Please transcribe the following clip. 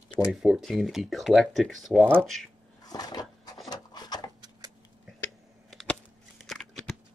2014 Eclectic Swatch.